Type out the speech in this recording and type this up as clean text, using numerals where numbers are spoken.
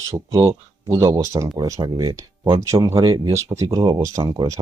শুক্র বুধ অবস্থান করে থাকবে। পঞ্চম ঘরে বৃহস্পতি গ্রহ অবস্থান করে থাকবে।